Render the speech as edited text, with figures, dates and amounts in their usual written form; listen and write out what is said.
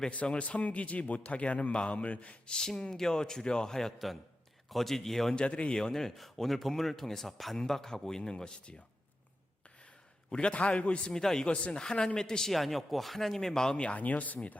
백성을 섬기지 못하게 하는 마음을 심겨주려 하였던 거짓 예언자들의 예언을 오늘 본문을 통해서 반박하고 있는 것이지요. 우리가 다 알고 있습니다. 이것은 하나님의 뜻이 아니었고 하나님의 마음이 아니었습니다.